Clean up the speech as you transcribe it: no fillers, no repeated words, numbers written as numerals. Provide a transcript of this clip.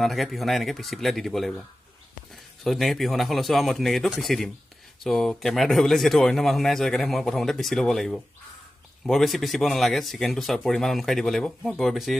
থাকে পিহনা, এনেকৈ পিচি পেলাই দি দিব লাগিব। চ' ধুনীয়াকৈ পিহনাখন লৈছোঁ আৰু মই ধুনীয়াকৈ এইটো পিচি দিম। চ' কেমেৰা ধৰিবলৈ যিহেতু অন্য মানুহ নাই, চ' সেইকাৰণে মই প্ৰথমতে পিচি ল'ব লাগিব। বৰ বেছি পিচিব নালাগে, চিকেনটো পৰিমাণ অনুসাৰে দিব লাগিব। মই বৰ বেছি।